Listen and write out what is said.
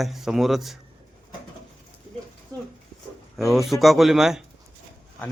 समोरच. हो, सुका कोलिम आहे.